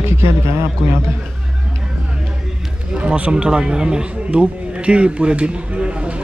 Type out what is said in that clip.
क्या दिखाएं आपको यहाँ पे, मौसम थोड़ा गर्म है, धूप थी पूरे दिन।